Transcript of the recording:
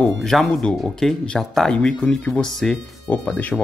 Já mudou, ok? Já tá aí o ícone que você... Opa, deixa eu